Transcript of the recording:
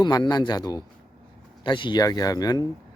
만난 자두, 다시 이야기하면